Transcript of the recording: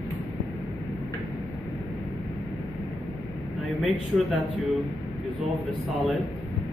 Now you make sure that you dissolve the solid.